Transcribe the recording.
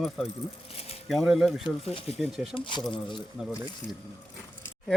സ്ഥാപിക്കുന്നു. ക്യാമറയിലെ വിഷ്വൽസ് കിട്ടിയതിന് ശേഷം തുടർ നടപടി സ്വീകരിക്കുന്നു.